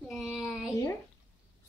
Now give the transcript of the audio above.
Nee. Hier?